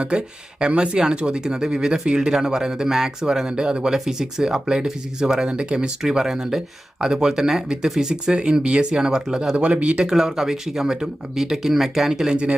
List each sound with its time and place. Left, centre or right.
0.0 s speech: right
9.6 s speech: right
10.1 s speech: centre